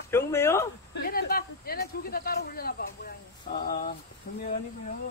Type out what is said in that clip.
경매요? 얘네 저기다 따로 올려놔봐, 모양이. 아, 경매가 아니고요.